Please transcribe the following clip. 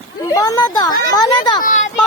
Bana da, bana da.